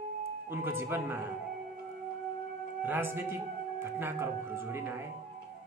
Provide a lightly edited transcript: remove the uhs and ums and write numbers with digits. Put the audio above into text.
उनको जीवनमा राजनीतिक घटनाक्रमहरू जोडिन आए।